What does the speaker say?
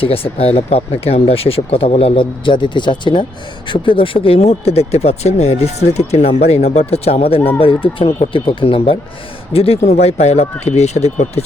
ঠিক আছে পায়েল আপু, আপনাকে আমরা সেসব কথা বলা লজ্জা দিতে চাচ্ছি না। সুপ্রিয় দর্শক, এই মুহূর্তে দেখতে পাচ্ছেন ডিসপ্লেতে একটি নাম্বার, এই নাম্বারটা হচ্ছে আমাদের number, YouTube channel কর্তৃপক্ষের নাম্বার। যদি কোনো ভাই পায়েল আপুকে বিয়ে শাদী করতে